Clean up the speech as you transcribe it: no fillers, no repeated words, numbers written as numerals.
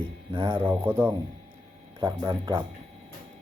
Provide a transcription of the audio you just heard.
นะเราก็ต้อง ผลักดันกลับ